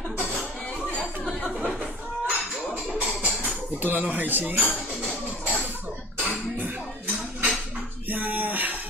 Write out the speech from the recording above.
大人の配信。いやー。